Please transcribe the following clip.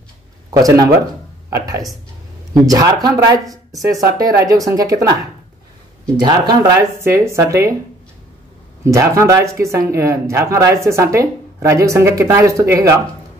Question number 28, Jharkhand राज्य से सटे राज्यों की संख्या कितना है? झारखंड राज्य से सटे राज्यों की संख्या कितना है दोस्तों? देखेगा।